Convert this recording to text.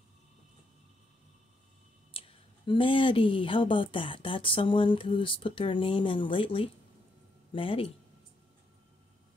Maddie, how about that? That's someone who's put their name in lately. Maddie.